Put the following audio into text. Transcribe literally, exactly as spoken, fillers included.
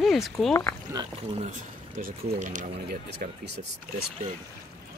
I think it's cool. Not cool enough. There's a cooler one that I want to get. It's got a piece that's this big.